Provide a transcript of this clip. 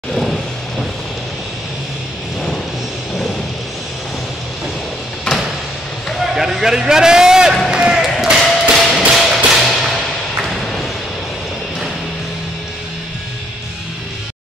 Got it, you got it, you got it!